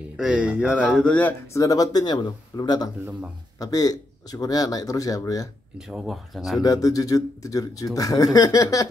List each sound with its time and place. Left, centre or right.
0.2 s speech: centre
1.0 s speech: left
1.5 s speech: left
5.8 s speech: centre
6.6 s speech: left